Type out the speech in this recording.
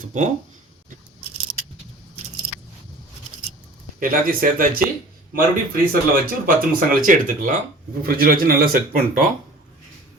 எல்லாத்தையும் சேர்த்தாச்சு. மறுபடியும் ஃப்ரீசரில் வச்சு ஒரு 10 நிமிஷம் கழிச்சு எடுத்துக்கலாம். இப்போ ஃப்ரிட்ஜில் வச்சு நல்லா செட் பண்ணிட்டோம்.